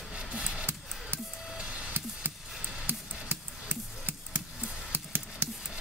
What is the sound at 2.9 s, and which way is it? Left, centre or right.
Music, right.